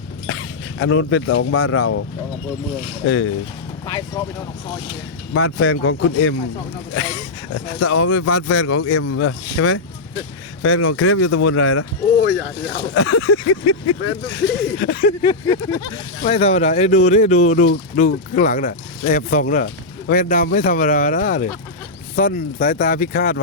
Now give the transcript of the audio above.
อันนู้นเป็นตะอองบ้านเรา ของอำเภอเมือง เออ ปลายซอยไปนอนของซอยเนี่ย บ้านแฟนของคุณเอ็ม ปลายซอยไปนอนของซอยนี่ ตะอองเป็นบ้านแฟนของเอ็มนะใช่ไหมแฟนของเครปอยู่ตำบลอะไรนะ โอ้ยอย่ายาวเป็นทุกที่ ไม่ธรรมดาเอ้ยดูนี่ดูข้างหลังน่ะแอบส่องน่ะแว่นดำไม่ธรรมดานะเนี่ยซ่อนสายตาพิฆาต.